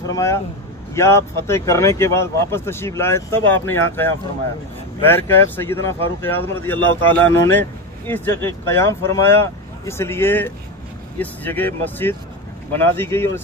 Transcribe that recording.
फरमाया या फतेह करने के बाद वापस तशरीफ़ लाए तब आपने यहाँ क़याम फरमाया। बहरकैफ सैयदना फ़ारूक आज़म रज़ी अल्लाह तआला अन्हु ने इस जगह क़याम फरमाया, इसलिए इस जगह मस्जिद बना दी गई। और।